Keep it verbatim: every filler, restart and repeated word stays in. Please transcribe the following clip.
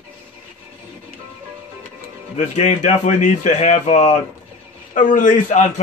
This game definitely needs to have uh, a release on